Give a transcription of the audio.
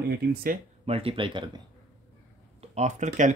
18 से मल्टीप्लाई कर दें। तो आफ्टर।